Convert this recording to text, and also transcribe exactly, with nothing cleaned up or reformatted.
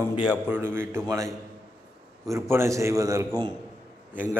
M D approved வீட்டு மனை விற்பனை செய்வதற்கும் எங்கள்.